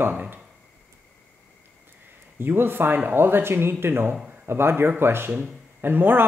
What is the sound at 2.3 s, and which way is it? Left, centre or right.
Speech, right.